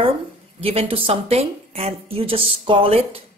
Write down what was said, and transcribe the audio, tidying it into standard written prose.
Given to something and you just call it.